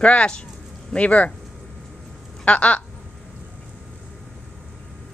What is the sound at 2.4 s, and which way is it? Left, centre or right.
Speech, left.